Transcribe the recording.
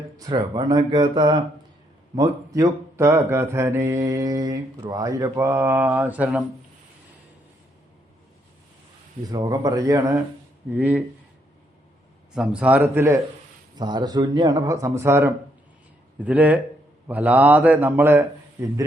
ശ്രവണഗത മുക്ത്യുക്തകഥനേ. ഗുരുവായൂരപ്പാ ശരണം. ഈ ശ്ലോകം പറയുകയാണ്, ഈ സംസാരത്തിൽ സാരശൂന്യമാണ് സംസാരം. ഇതിൽ വല്ലാതെ നമ്മൾ ഇന്ദ്രിയ